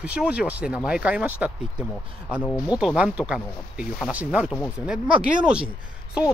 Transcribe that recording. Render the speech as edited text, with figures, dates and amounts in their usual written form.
不祥事をして名前変えましたって言っても、元なんとかのっていう話になると思うんですよね。まあ芸能人、そう。